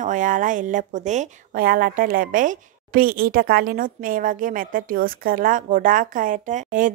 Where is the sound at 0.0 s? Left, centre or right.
Right.